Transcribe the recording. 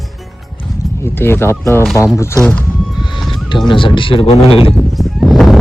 इथे एक आपलं बांबूचं ठेवण्यासाठी शेड बनवलेले.